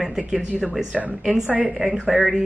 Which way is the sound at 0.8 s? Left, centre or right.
Right.